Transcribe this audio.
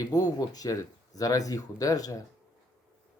Був вообще, заразиху держе.